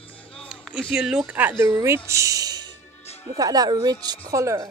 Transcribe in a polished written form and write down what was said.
If you look at the rich, look at that rich color.